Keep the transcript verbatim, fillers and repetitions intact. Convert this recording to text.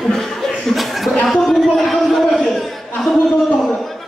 এত ভুল বলে এখন হয়েছে, এত ভুল বলতে হবে।